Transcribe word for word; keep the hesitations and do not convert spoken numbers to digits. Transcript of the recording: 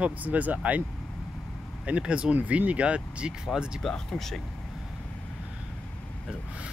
Beziehungsweise ein, eine Person weniger, die quasi die Beachtung schenkt. Also.